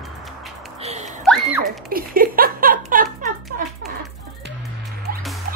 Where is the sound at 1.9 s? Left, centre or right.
Right.